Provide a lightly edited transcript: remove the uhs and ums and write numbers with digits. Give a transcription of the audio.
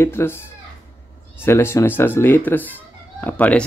Letras, seleciona essas letras, aparece.